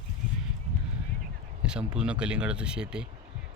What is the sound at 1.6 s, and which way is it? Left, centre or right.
Speech, centre.